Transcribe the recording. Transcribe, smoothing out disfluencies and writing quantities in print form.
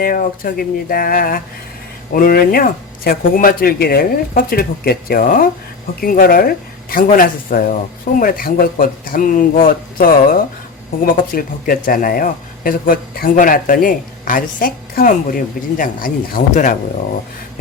억척입니다. 오늘은요, 제가 고구마 줄기를 껍질을 벗겼죠. 벗긴 거를 담궈 놨었어요. 소금물에 담궈서 고구마 껍질을 벗겼잖아요. 그래서 그거 담궈 놨더니 아주 새까만 물이 무진장 많이 나오더라고요.